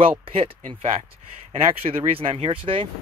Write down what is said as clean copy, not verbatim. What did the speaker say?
Well pit, in fact. And actually the reason I'm here today